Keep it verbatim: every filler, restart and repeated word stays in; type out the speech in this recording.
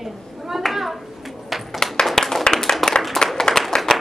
Come on out.